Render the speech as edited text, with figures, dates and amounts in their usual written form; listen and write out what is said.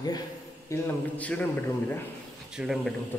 ಇಲ್ಲಿ ನಮಗೆ children bedroom ಇದೆ. Children bedroom.